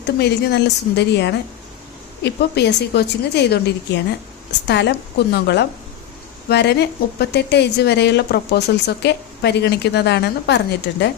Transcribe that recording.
മെലിഞ്ഞ് നല്ല സുന്ദരിയാണ്. ഇപ്പോൾ PSC coaching ചെയ്തുകൊണ്ടിരിക്കുകയാണ്. സ്ഥലം കുന്നംകുളം. വരന് 38 ഏജ് വരെയുള്ള പ്രപ്പോസൽസൊക്കെ പരിഗണിക്കുന്നതാണെന്ന് പറഞ്ഞിട്ടുണ്ട്.